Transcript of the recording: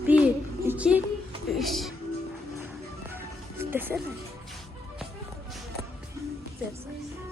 1, 2, 3. Desene.